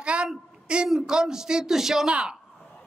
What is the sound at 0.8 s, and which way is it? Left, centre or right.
A man's voice, centre.